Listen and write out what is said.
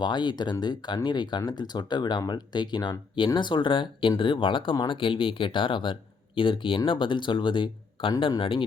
வாயை திறந்து கண்ணீரை கன்னத்தில் சொட்ட விடாமல் தேக்கினான். என்ன சொல்ற என்று வழக்கமான கேள்வியை கேட்டார் அவர். இதற்கு என்ன பதில் சொல்வது? கண்டம் நடுங்கி.